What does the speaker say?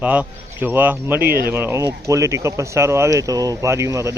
ભાવ જોવા મળી જશે. પણ અમુક ક્વોલિટી કપાસ સારો આવે તો ભારીમાં કદાચ.